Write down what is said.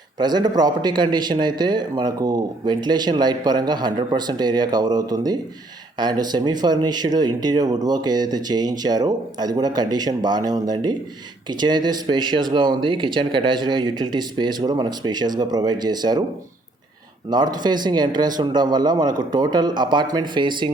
Present property condition అయితే మనకు ventilation, light పరంగా 100% ఏరియా కవర్ అవుతుంది. And semi furnished interior wood work ఏదైతే చేయించారో అది కూడా కండిషన్ బాగానే ఉందండి. కిచెన్ అయితే స్పేషియస్గా ఉంది. కిచెన్కి అటాచ్డ్గా యూటిలిటీ స్పేస్ కూడా మనకు స్పేషియస్గా ప్రొవైడ్ చేశారు. North facing entrance ఉండడం వల్ల మనకు total apartment facing.